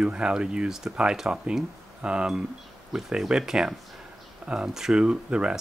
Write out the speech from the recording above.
How to use the PiTopping with a webcam through the